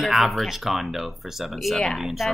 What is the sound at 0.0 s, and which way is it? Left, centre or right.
Speech, centre.